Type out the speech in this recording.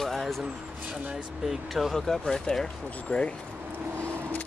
As a nice big tow hookup right there, which is great.